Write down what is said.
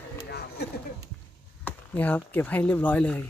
นี่ครับ เก็บให้เรียบร้อยเลย